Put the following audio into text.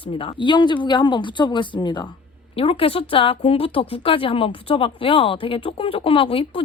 이영지북에 한번 붙여보겠습니다. 이렇게 숫자 0부터 9까지 한번 붙여봤고요. 되게 조금조금하고 이쁘죠?